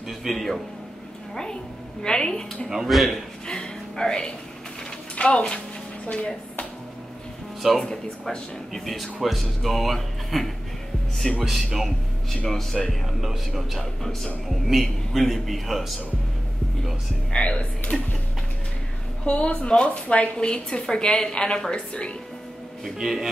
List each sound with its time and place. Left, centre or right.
0.2 s speech: centre
1.3 s a woman's voice: centre
2.7 s speech: centre
3.4 s a sound: centre
5.1 s a woman's voice: left
7.8 s speech: centre
17.3 s a woman's voice: left
19.2 s a woman's voice: left
22.9 s a man's voice: centre